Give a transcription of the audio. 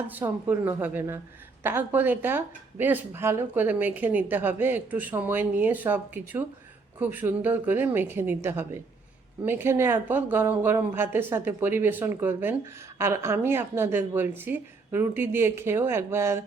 সম্পূর্ণ হবে না। তারপর এটা বেশ ভালো করে মেখে নিতে হবে, একটু সময় নিয়ে সব কিছু খুব সুন্দর করে মেখে নিতে হবে। মেখে নেওয়ার পর গরম গরম ভাতের সাথে পরিবেশন করবেন। আর আমি আপনাদের বলছি, রুটি দিয়ে খেয়েও একবার।